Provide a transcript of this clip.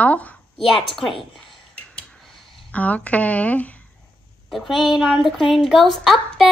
Yeah, it's a crane. Okay. The crane on the crane goes up.